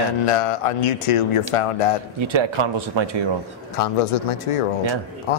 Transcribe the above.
And on YouTube, you're found at? YouTube at Convos with My 2-Year-Old. Convos with My 2-Year-Old. Yeah. Awesome.